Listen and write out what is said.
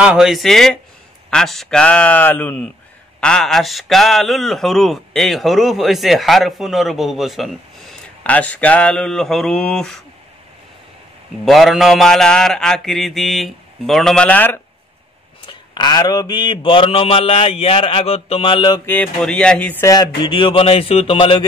হৈছে আশকালুন, আশকালুল হৰুফ। এই হৰুফ হৈছে হাৰফুনৰ বহুবচন। আশকালুল হৰুফ বৰ্ণমালাৰ আকৃতি, বৰ্ণমালাৰ আৰবী বৰ্ণমালা ইয়াৰ আগত তোমালোকে পঢ়ি আহিছা, ভিডিঅ' বনাইছো, তোমালোকে।